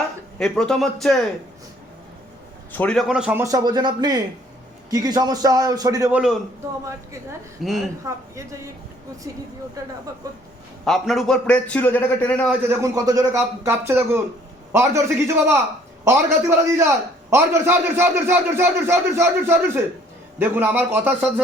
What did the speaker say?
এই প্রথম হচ্ছে। শরীরে কোনো সমস্যা বোঝেন আপনি? কি কি সমস্যা হয় শরীরে বলুন? দম আটকে যায়, আর হাঁপিয়ে যাই একটু সিঁড়ি দিয়ে ওঠা নামা করতে। আপনার উপর প্রেত ছিল যেটাকে টেনে নেওয়া হয়েছে, দেখুন কত জোরে কাঁপছে দেখুন। আর জোরসে কিছু বাবা, আর গাতি বাড়া দিয়ে যায়, আর জোরসে, আর জোরসে, আর জোরসে, আর জোরসে, আর জোরসে, আর জোরসে, আর জোরসে, আর জোরসে। দেখুন আমার কথার সাথে।